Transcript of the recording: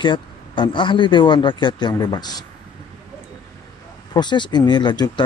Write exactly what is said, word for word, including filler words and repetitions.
Rakyat dan Ahli Dewan Rakyat yang bebas. Proses ini lanjutan.